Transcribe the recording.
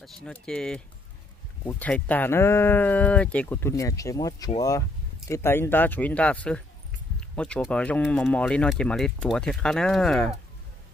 Nó chê cụ chạy ta nữa chê cụ tụi nhà chế mất chúa thì ta in ta chú in ta sư mất chúa có trong mò mò lên nó chỉ mà lên tua thiệt khá nữa.